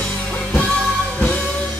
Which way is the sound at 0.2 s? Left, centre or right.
Left.